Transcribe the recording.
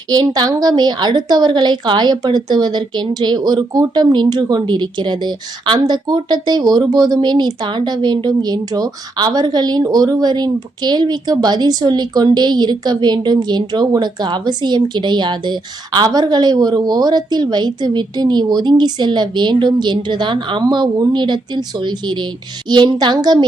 என் தங்கமே, அடுத்தவர்களை காயப்படுத்துவதற்கென்றே ஒரு கூட்டம் நின்று கொண்டிருக்கிறது. அந்த கூட்டத்தை ஒருபோதுமே நீ தாண்ட வேண்டும் என்றோ அவர்களின் ஒருவரின் கேள்விக்கு பதில் சொல்லிக்கொண்டே இருக்க வேண்டும் என்றோ உனக்கு அவசியம் கிடையாது. அவர்களை ஒரு ஓரத்தில் வைத்துவிட்டு நீ ஒதுங்கி செல்ல வேண்டும் என்றுதான் அம்மா உன்னிடத்தில் சொல்கிறேன். என் தங்கமே.